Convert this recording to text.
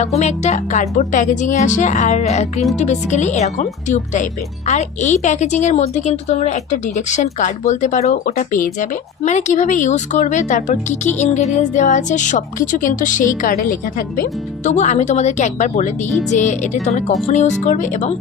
এরকমই একটা কার্ডবোর্ড প্যাকেজিংয়ে আসে, আর ক্রিমটি বেসিক্যালি এরকম টিউব টাইপের। আর এই প্যাকেজিংয়ের মধ্যে কিন্তু তোমরা একটা ডিরেকশন কার্ড বলতে পারো, ওটা পেয়ে যাবে। মানে কিভাবে ইউজ করবে, তারপর কি কি ইনগ্রেডিয়েন্টস দেওয়া আছে, সব কিছু কিন্তু সেই কার্ডে লেখা থাকবে। তবু আমি তোমাদেরকে একবার বলে দিই যে এটা তোমরা কখন ইউজ করবে এবং